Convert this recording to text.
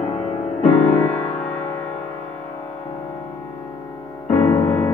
(no speech)